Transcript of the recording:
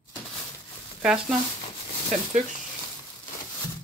Ferskner, 5 styks.